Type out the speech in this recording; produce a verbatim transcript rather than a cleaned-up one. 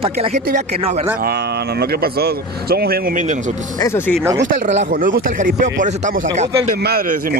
Para que la gente vea que no, ¿verdad? No, no, no, ¿qué pasó? Somos bien humildes nosotros. Eso sí, nos gusta el relajo, nos gusta el jaripeo, sí. Por eso estamos acá. Nos gusta el desmadre, decimos.